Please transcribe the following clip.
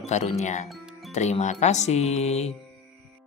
Barunya. Terima kasih.